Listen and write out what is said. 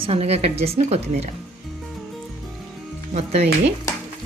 సన్నగా కట్ చేసిన కొత్తిమీర మొత్తం ఇవి.